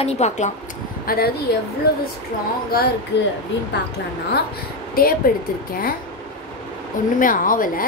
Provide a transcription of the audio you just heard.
பண்ணி பார்க்கலாம். அதாவது எவ்வளவு ஸ்ட்ராங்காக இருக்குது அப்படின்னு பார்க்கலான்னா டேப் எடுத்திருக்கேன், ஒன்றுமே ஆகலை.